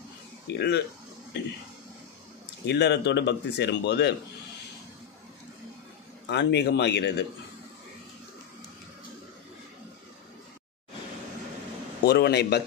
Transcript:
இல்லறத்தோடு பக்தி சேரும்போது ஆன்மீகமாகிறது. ஒருவனை